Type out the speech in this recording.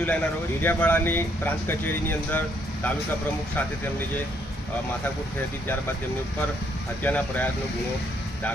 જુલાઈના રોજ ડેડિયાપાડાની પ્રાંત કચેરીની અંદર તાલુકા પ્રમુખ સાથે તેમની જે માથાકૂટ થઈ હતી, ત્યારબાદ તેમની ઉપર હત્યાના પ્રયાસનો ગુનો.